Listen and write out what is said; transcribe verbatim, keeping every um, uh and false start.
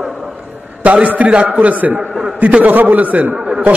তার স্ত্রী রাগ করেছেন, তিতে কথা বলেছেন।